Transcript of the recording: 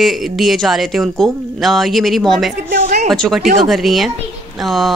दिए जा रहे थे उनको। ये मेरी मॉम है, बच्चों का टीका कर रही हैं।